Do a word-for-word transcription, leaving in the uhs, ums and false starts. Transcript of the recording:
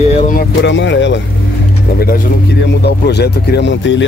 Ela na cor amarela. Na verdade eu não queria mudar o projeto, eu queria manter ele.